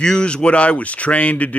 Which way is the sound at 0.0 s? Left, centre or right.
Centre.